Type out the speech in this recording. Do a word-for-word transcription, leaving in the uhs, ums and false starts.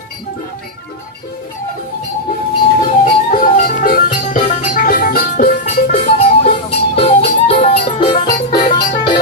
(no speech)